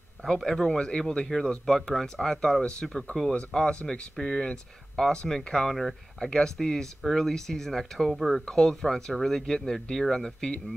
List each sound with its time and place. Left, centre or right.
0.4 s speech: centre
5.8 s speech: centre
8.5 s speech: centre